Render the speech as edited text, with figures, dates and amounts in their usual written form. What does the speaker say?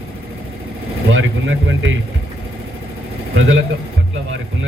వారికి ఉన్నటువంటి ప్రజల పట్ల వారికి ఉన్న.